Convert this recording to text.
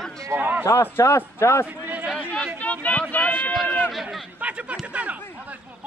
Czas, czas, czas!